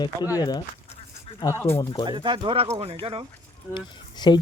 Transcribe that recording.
ব্যাকটেরিয়ারা আক্রমণ করে। সেই।